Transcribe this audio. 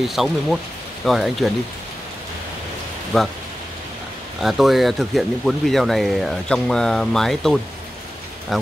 61. Rồi anh chuyển đi. Vâng. Tôi thực hiện những cuốn video này ở trong mái tôn.